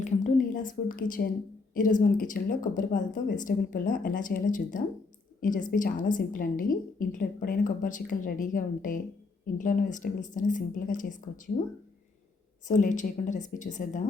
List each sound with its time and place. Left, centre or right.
0.0 s a woman's voice: left
12.6 s a woman's voice: left